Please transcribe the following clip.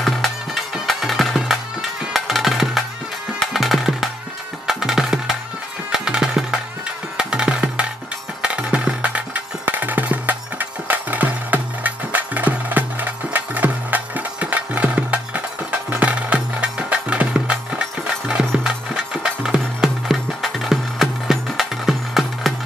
(no speech)